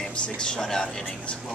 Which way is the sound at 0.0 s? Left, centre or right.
Centre.